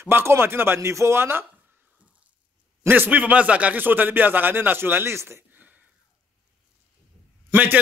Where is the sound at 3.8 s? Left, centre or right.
Right.